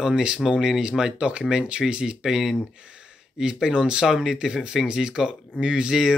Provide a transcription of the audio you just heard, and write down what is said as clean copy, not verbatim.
On this morning, he's made documentaries. He's been on so many different things. He's got museums.